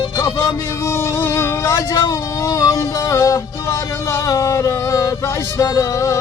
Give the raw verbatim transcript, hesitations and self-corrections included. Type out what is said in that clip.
Kafamı vuracağım da duvarlara, taşlara.